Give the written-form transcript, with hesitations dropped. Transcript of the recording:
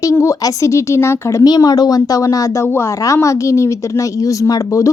ಆ್ಯಸಿಡಿಟಿನ ಕಡಿಮೆ ಮಾಡುವಂಥವನ್ನ ಅದಾವು. ಆರಾಮಾಗಿ ನೀವು ಇದನ್ನ ಯೂಸ್ ಮಾಡ್ಬೋದು.